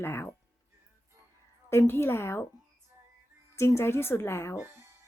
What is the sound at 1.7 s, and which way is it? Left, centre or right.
Speech, left.